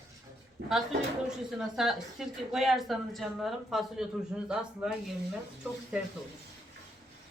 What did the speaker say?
Fasulye turşusuna sirke koyarsanız canlarım, fasulye turşunuz asla yenmez. Çok sert olur.